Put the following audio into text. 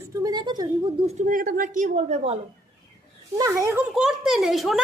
দুষ্টুমি দেখেছো রিবুর দুষ্টুমি দেখে তোমরা কি বলবে বলো? না, এরকম করতে নেই সোনা।